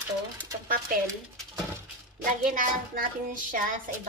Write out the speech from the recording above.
Itong papel. Lagyan na natin siya sa iba.